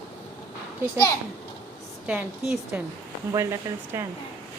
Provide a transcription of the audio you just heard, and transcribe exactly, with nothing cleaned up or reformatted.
ঠিক আছে। স্ট্যান্ড কি স্ট্যান্ড? মোবাইল রাখার স্ট্যান্ড।